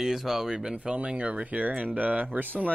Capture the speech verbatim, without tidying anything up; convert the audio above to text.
These while we've been filming over here, and uh, we're still not.